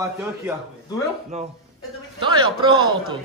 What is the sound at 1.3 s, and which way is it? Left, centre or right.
A man's voice, centre.